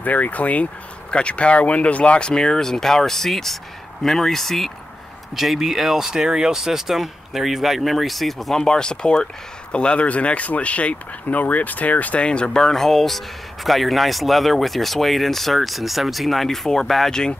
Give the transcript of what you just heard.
Very clean. Got your power windows, locks, mirrors, and power seats, memory seat, JBL stereo system. There you've got your memory seats with lumbar support. The leather is in excellent shape. No rips, tears, stains, or burn holes. You've got your nice leather with your suede inserts and 1794 badging.